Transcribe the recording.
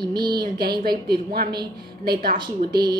Men gang raped this woman and they thought she was dead.